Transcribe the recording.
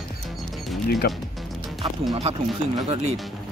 ยืนกับ พับถุงอะพับถุงครึ่งแล้วก็รีด